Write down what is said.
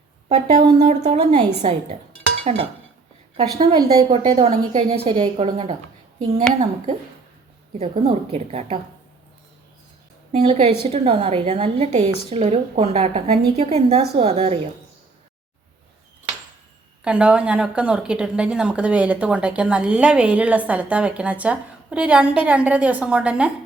പറ്റാവുന്നിടത്തോളം നൈസായിട്ട് കണ്ടോ. കഷ്ണം വലുതായിക്കോട്ടെ, ഇത് ഉണങ്ങിക്കഴിഞ്ഞാൽ ശരിയായിക്കോളും. കണ്ടോ, ഇങ്ങനെ നമുക്ക് ഇതൊക്കെ നുറുക്കിയെടുക്കാം കേട്ടോ. നിങ്ങൾ കഴിച്ചിട്ടുണ്ടോയെന്നറിയില്ല, നല്ല ടേസ്റ്റുള്ളൊരു കൊണ്ടാട്ടം. കഞ്ഞിക്കൊക്കെ എന്താ സ്വാദം അറിയോ? കണ്ടോ, ഞാനൊക്കെ നുറുക്കിയിട്ടിട്ടുണ്ടെങ്കിൽ നമുക്കിത് വെയിലത്ത് കൊണ്ടുവയ്ക്കാം. നല്ല വെയിലുള്ള സ്ഥലത്താണ് വെക്കണമെന്ന് വെച്ചാൽ ഒരു 2-2.5 ദിവസം കൊണ്ട് തന്നെ.